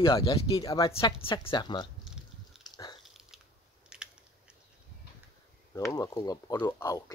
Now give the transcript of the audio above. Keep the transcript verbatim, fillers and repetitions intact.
Ja, das geht aber zack, zack, sag mal. So, mal gucken, ob Otto auch.